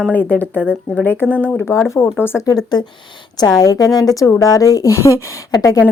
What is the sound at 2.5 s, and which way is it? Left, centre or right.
A woman's voice, left.